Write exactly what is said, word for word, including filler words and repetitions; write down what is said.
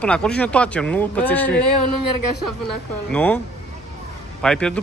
Până acolo și ne întoarcem, nu pățești nimic. Bă, Leo, nu merg așa până acolo. Nu? Păi ai pierdut.